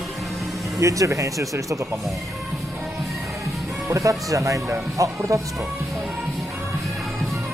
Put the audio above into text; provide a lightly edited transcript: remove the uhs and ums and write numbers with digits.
YouTube 編集する人とかも。これタッチじゃないんだよ。あ、これタッチか。